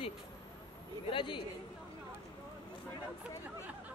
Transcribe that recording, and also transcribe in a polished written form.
Meera ji.